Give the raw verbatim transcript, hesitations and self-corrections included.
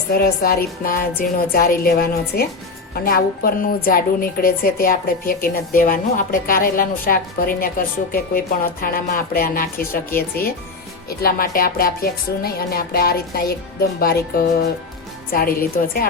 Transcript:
સરસ આ રીતના ઝીણો ચારી લેવાનો છે અને આ ઉપરનું જાડું નીકળે છે તે આપણે ફેંકી નથી દેવાનું. આપણે કારેલાનું શાક ભરીને કરશું કે કોઈ પણ અથાણામાં આપણે આ નાખી શકીએ છીએ, એટલા માટે આપણે આ ફેંકશું નહીં. અને આપણે આ રીતના એકદમ બારીક ચાળી લીધો છે.